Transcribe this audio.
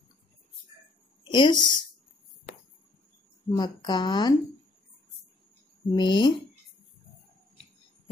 इस मकान में।